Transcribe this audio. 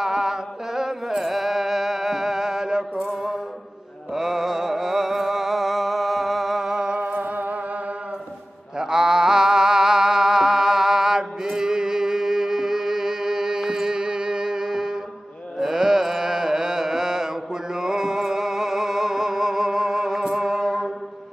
መለኮት። ተዐቢ እምኵሉ።